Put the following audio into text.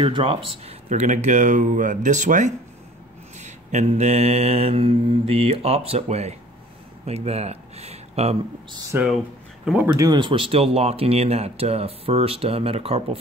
Teardrops, they're going to go this way and then the opposite way, like that. And what we're doing is we're still locking in that first metacarpal.